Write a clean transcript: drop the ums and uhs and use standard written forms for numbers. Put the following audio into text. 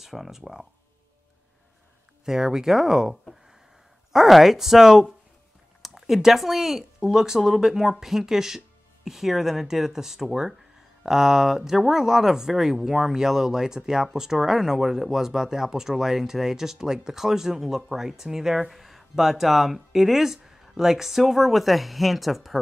Phone as well. There we go. All right, so it definitely looks a little bit more pinkish here than it did at the store. There were a lot of very warm yellow lights at the Apple Store. I don't know what it was about the Apple Store lighting today. Just like the colors didn't look right to me there. But it is like silver with a hint of purple.